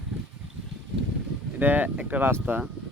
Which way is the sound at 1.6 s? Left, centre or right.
Right.